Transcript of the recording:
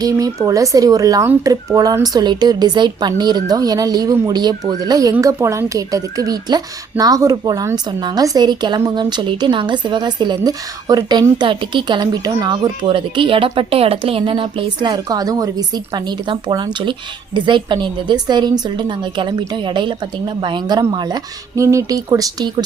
எங்கேயுமே போகல. சரி, ஒரு லாங் ட்ரிப் போகலான்னு சொல்லிட்டு டிசைட் பண்ணியிருந்தோம். ஏன்னா லீவு முடிய போதில் எங்கே போகலான்னு கேட்டதுக்கு வீட்டில் நாகூர் போகலான்னு சொன்னாங்க. சரி கிளம்புங்கன்னு சொல்லிட்டு நாங்கள் சிவகாசிலேருந்து ஒரு 10:30க்கு கிளம்பிட்டோம் நாகூர் போகிறதுக்கு. இடப்பட்ட இடத்துல என்னென்ன பிளேஸ்லாம் இருக்கோ அதுவும் ஒரு விசிட் பண்ணிட்டு தான் போகலான்னு சொல்லி டிசைட் பண்ணியிருந்தது. சரின்னு சொல்லிட்டு நாங்கள் கிளம்பிட்டோம். இடையில பார்த்திங்கன்னா பயங்கர மழை. நின்று டீ குடிச்சு.